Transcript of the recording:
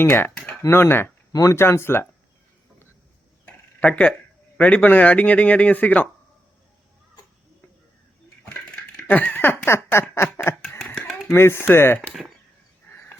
நீங்கள் இன்னொன்று 3 சான்ஸில் டக்கு ரெடி பண்ணுங்க. அடிங்க அடிங்க அடிங்க சீக்கிரம். மிஸ்ஸு.